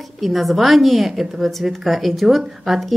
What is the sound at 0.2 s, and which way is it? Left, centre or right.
Speech, centre.